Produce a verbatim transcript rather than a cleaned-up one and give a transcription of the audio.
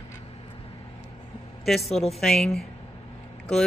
This little thing.